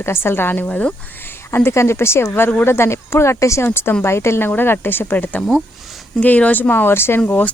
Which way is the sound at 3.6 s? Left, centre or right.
Left.